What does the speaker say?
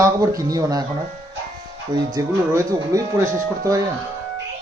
জামা কাপড় কিনিও না এখন আর, ওই যেগুলো রয়েছে ওগুলোই পরে শেষ করতে পারি না।